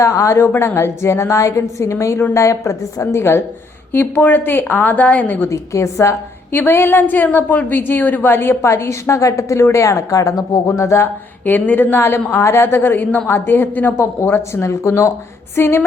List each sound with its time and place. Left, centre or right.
0.0 s speech: left
0.3 s a woman's voice: left
3.0 s a woman's voice: left
3.9 s a woman's voice: left
5.5 s speech: left
6.5 s a woman's voice: left
11.4 s a woman's voice: left
15.5 s a woman's voice: left